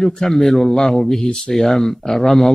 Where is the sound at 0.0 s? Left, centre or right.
Centre.